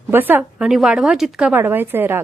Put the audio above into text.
बसा आणि वाढवा जितका वाढवायचा आहे राग.